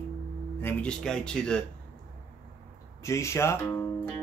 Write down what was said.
And then we just go to the G sharp.